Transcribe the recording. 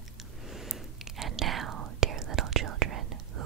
And now, dear little children, who